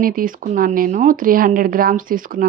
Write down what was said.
తీసుకున్నాను నేను, 300 గ్రామ్స్ తీసుకున్నాను.